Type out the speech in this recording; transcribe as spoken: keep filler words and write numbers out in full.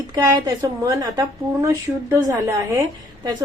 काय, त्याचं मन आता पूर्ण शुद्ध झालं आहे. त्याचं.